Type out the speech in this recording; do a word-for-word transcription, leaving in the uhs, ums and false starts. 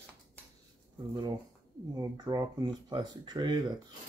Put a little, little drop in this plastic tray. That's